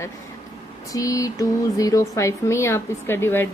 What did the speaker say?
3205 में ही आप इसका डिवाइड।